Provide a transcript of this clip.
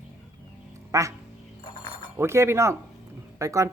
ไป โอเคพี่น้อง ไปก่อน